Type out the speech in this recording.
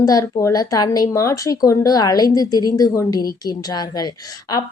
போல தன்னை மாற்றிக்கொண்டு அலைந்து திரிந்து கொண்டிருக்கின்றார்கள்.